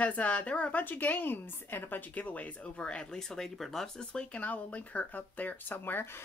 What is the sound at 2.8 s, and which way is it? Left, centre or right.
Speech, centre.